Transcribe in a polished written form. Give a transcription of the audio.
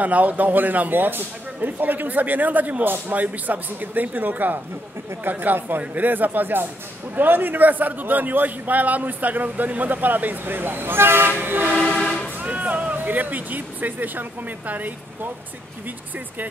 Canal, dá um rolê na moto. Ele falou que não sabia nem andar de moto, mas o bicho sabe sim que ele tem empinou com a Fan, beleza, rapaziada? O Dani, aniversário do Dani hoje, vai lá no Instagram do Dani e manda parabéns pra ele lá. Queria pedir pra vocês deixarem no comentário aí que vídeo que vocês querem.